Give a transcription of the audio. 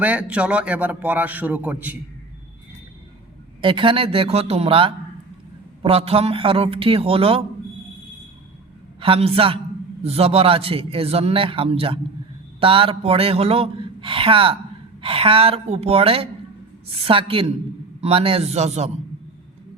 চলো এবার পড়া শুরু করছি। এখানে দেখো তোমরা, প্রথম হরফটি হলো হামজা, জবর আছে এজন্যে হামজা। তারপরে হলো হা, হার উপরে সাকিন মানে জজম।